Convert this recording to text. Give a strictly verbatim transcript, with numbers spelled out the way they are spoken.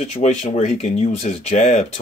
Situation where he can use his jab to